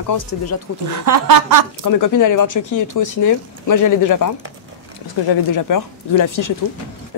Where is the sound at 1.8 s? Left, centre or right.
Left.